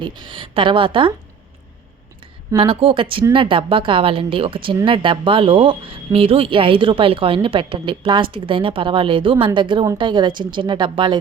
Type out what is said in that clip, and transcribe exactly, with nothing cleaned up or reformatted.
తర్వాత మనకు ఒక చిన్న డబ్బా కావాలండి. ఒక చిన్న డబ్బాలో మీరు ఈ ఐదు రూపాయల కాయిన్ని పెట్టండి. ప్లాస్టిక్దైనా పర్వాలేదు, మన దగ్గర ఉంటాయి కదా చిన్న చిన్న డబ్బాలు.